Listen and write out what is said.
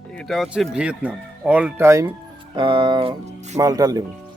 এটা হচ্ছে Vietnam all time মালটার লেবু।